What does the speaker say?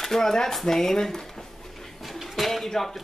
Throw out that name. And you dropped your